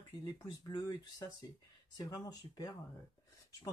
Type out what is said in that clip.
Puis les pouces bleus et tout ça, c'est vraiment super. Je pense.